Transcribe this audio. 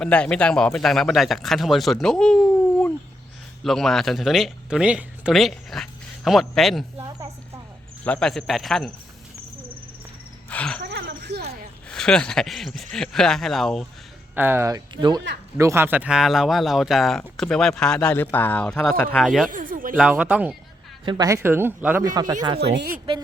บันไดไม่ตังบอกว่าเป็นตังนับบันไดจากขั้นข้างบนสุดนู้นลงมาจนถึงตรงนี้ ตรงนี้ ตรงนี้อ่ะทั้งหมดเป็น 188 188 ขั้น เขาทำมาเพื่ออะไรอ่ะ เพื่ออะไร เพื่อให้เราดูความศรัทธาเราว่าเราจะขึ้นไปไหว้พระได้หรือเปล่า ถ้าเราศรัทธาเยอะ เราก็ต้องขึ้นไปให้ถึง เราต้องมีความศรัทธาสูง นี้อีกเป็น